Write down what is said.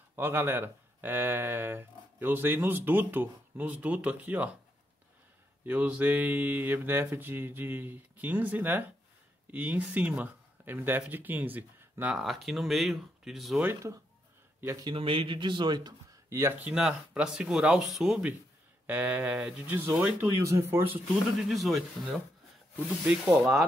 Ó, galera, eu usei nos dutos aqui, ó. Eu usei MDF de 15, né? E em cima, MDF de 15. Aqui no meio de 18 e aqui no meio de 18. E aqui pra segurar o sub é de 18 e os reforços tudo de 18, entendeu? Tudo bem colado.